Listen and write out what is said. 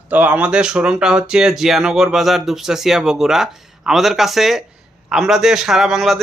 তো আমাদের শোরুমটা হচ্ছে জিয়ানগর বাজার, দুপচাঁচিয়া, বগুড়া। আমাদের কাছে আমরা যে সারা বাংলাদেশ।